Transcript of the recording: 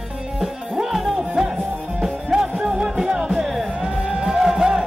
Rhino Fest. Y'all still with me out there? All right.